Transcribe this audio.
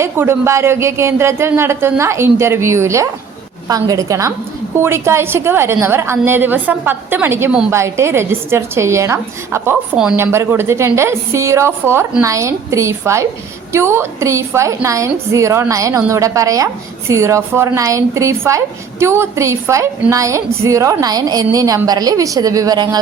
കുടുംബാരോഗ്യ കേന്ദ്രത്തിൽ നടത്തുന്ന ഇന്റർവ്യൂവിൽ പങ്കെടുക്കണം. കൂടിക്കാഴ്ചക്ക് വരുന്നവർ അന്നേ ദിവസം 10 മണിക്ക് മുമ്പായിട്ട് രജിസ്റ്റർ ചെയ്യണം. അപ്പോൾ ഫോൺ നമ്പർ കൊടുത്തിട്ടുണ്ട്, 04935235909. ഒന്നുകൂടെ പറയാം, 04935235909 എന്നീ നമ്പറിൽ വിശദവിവരങ്ങൾ.